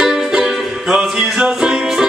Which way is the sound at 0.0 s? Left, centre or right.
Centre.